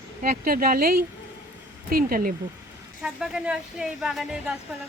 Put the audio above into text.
একটা ডালেই তিনটা লেবু। ছাদ বাগানে আসলে এই বাগানের গাছপালা।